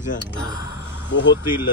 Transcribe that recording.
बहुत ही।